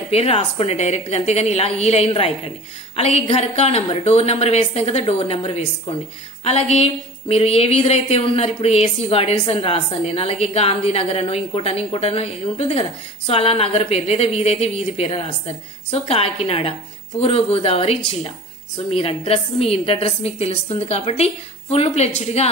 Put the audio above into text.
పేరు రాసుకోండి డైరెక్ట్గా, అంతేగాని ఇలా ఈ లైన్ రాయకండి. అలాగే ఘర్కా number, door number వేస్తాం కదా, డోర్ నెంబర్ వేసుకోండి. అలాగే మీరు ఏ వీధిలో అయితే ఉంటున్నారు, ఇప్పుడు ఏసీ గార్డెన్స్ అని రాసాను నేను, అలాగే గాంధీ నగర్ అనో ఇంకోటనో ఇంకోటనో ఉంటుంది కదా, సో అలా నగర్ పేరు లేదా వీధి అయితే వీధి పేరు రాస్తారు. సో కాకినాడ, పూర్వ గోదావరి జిల్లా. సో మీరు అడ్రస్, మీ ఇంటి అడ్రస్ మీకు తెలుస్తుంది కాబట్టి ఫుల్ ప్లెడ్జ్డ్గా.